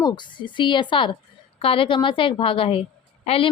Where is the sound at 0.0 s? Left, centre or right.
Centre.